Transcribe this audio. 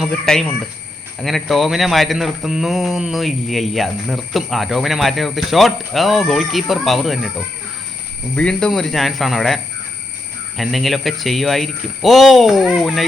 നമുക്ക് ടൈമുണ്ട്. അങ്ങനെ ടോമിനെ മാറ്റി നിർത്തുന്നു. ഇല്ല ഇല്ല, നിർത്തും. ആ ടോമിനെ മാറ്റി നിർത്തി. Shot. ഓ, goal keeper power തന്നെ കേട്ടോ. വീണ്ടും ഒരു ചാൻസ് ആണ് അവിടെ. എന്തെങ്കിലുമൊക്കെ ചെയ്യുമായിരിക്കും. ഓ.